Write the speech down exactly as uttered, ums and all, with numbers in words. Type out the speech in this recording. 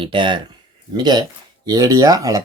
Metre. ನಿಮಗೆ A ಡಿಯ ಅಳತೆ.